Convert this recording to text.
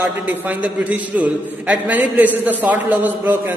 Started defying the British rule. At many places the salt law was broken.